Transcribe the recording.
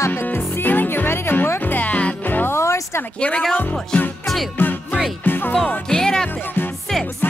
Up at the ceiling, you're ready to work that lower stomach. Here we go. Push. 2, 3, 4. Get up there. 6.